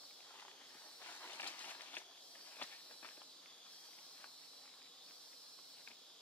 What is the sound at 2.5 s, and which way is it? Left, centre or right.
Walk, left.